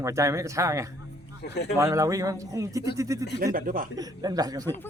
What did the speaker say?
หัวใจไม่กระชากไง บอลเวลาวิ่งมันพุ่งจิ๊ดจิ๊ดจิ๊ดจิ๊ด เล่นแบดด้วยป่ะ เล่นแบดกัน